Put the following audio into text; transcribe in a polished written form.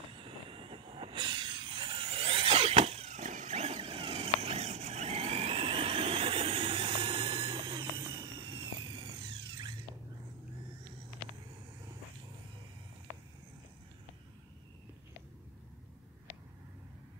(no speech)